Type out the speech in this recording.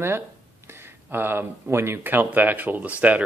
That when you count the stator.